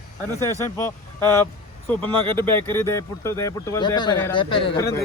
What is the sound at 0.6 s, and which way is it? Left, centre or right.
Speech, centre.